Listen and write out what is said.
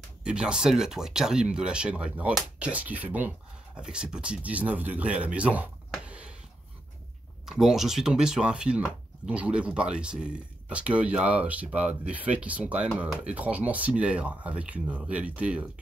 Eh bien, salut à toi, Karim de la chaîne Ragnarok. Qu'est-ce qui fait bon avec ces petits 19 degrés à la maison? Bon, je suis tombé sur un film dont je voulais vous parler. C'est parce qu'il y a, je sais pas, des faits qui sont quand même étrangement similaires avec une réalité.